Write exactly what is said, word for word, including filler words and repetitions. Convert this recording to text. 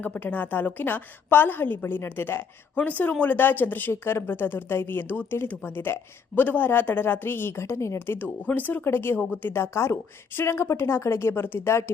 ಶ್ರೀರಂಗಪಟ್ಟಣ ತಾಲೂಕಿನ ಪಾಲಹಳ್ಳಿ ಬಳಿ ನಡೆದಿದೆ. ಹುಣಸೂರು ಮೂಲದ ಚಂದ್ರಶೇಖರ್ ಮೃತ ದುರ್ದೈವಿ ಎಂದು ತಿಳಿದು ಬಂದಿದೆ. ಬುಧವಾರ ತಡರಾತ್ರಿ ಈ ಘಟನೆ ನಡೆದಿದ್ದು, ಹುಣಸೂರು ಕಡೆಗೆ ಹೋಗುತ್ತಿದ್ದ ಕಾರು ಶ್ರೀರಂಗಪಟ್ಟಣ ಕಡೆಗೆ ಬರುತ್ತಿದ್ದ.